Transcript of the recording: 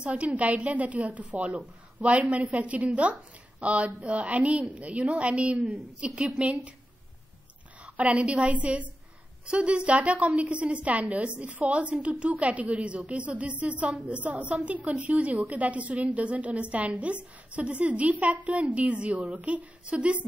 Certain guideline that you have to follow while manufacturing the any equipment or any devices. So this data communication standards, it falls into two categories, okay. So this is something confusing, okay, that a student doesn't understand this. So this is de facto and de jure, okay. So this